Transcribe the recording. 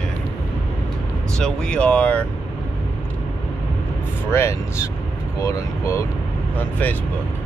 So we are friends, quote unquote, on Facebook.